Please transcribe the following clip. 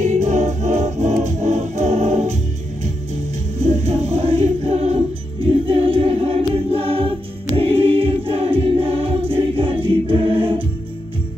Oh, oh, oh, oh, oh. Look how far you've come. You filled your heart with love. Baby, you've done enough. Take a deep breath.